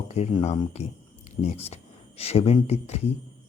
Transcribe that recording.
এর নাম কি? নেক্সট, 73।